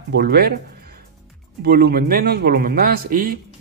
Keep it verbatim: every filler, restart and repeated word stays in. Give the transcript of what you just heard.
Volver, volumen menos, volumen más y